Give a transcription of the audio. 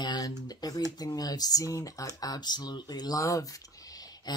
And everything I've seen, I've absolutely loved.